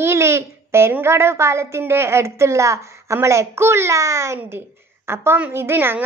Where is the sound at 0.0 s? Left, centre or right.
Right.